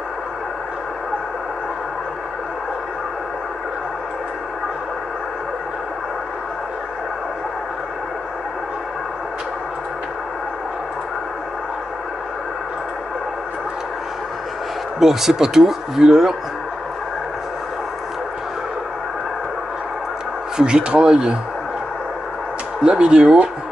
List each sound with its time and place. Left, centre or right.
15.0 s speech: centre
20.5 s speech: right
22.8 s speech: right